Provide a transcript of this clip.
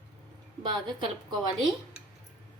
బాగా కలుపుకోవాలి.